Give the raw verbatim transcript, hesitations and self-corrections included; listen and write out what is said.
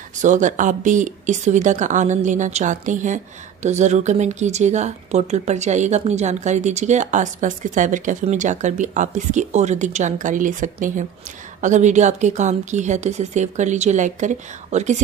सो अगर आप भी इस सुविधा का आनंद लेना चाहते हैं तो ज़रूर कमेंट कीजिएगा, पोर्टल पर जाइएगा, अपनी जानकारी दीजिएगा। आसपास के साइबर कैफ़े में जाकर भी आप इसकी और अधिक जानकारी ले सकते हैं। अगर वीडियो आपके काम की है तो इसे सेव कर लीजिए, लाइक करें और किसी।